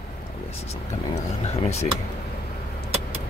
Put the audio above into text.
Oh, this isn't coming on. Let me see.